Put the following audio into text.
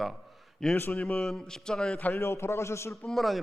예수님은 십자가에 달려 돌아가셨을 뿐만 아니라.